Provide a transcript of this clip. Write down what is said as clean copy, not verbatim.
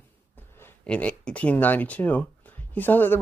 In 1892, he saw that the